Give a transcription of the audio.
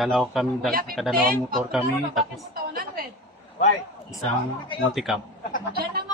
Nakadalawang motor kami, tapos isang multicab.